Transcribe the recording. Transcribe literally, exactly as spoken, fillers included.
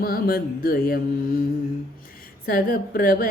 മമദ്വയം. സഹപ്രഭ.